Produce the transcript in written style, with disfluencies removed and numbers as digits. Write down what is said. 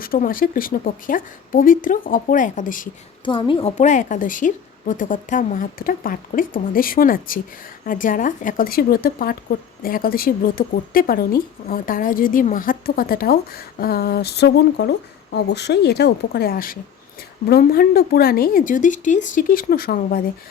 জ্যৈষ্ঠ মাসে কৃষ্ণপক্ষিয়া পবিত্র অপরা একাদশী। তো আমি অপরা একাদশীর ব্রতকথা মাহাত্ম্যটা পাঠ করে তোমাদের শোনাচ্ছি। আর যারা একাদশী ব্রত করতে পারোনি, তারা যদি মাহাত্ম্য কথাটাও শ্রবণ করো, অবশ্যই এটা উপকারে আসে। ব্রহ্মাণ্ড পুরাণে যুধিষ্ঠির শ্রীকৃষ্ণ সংবাদে।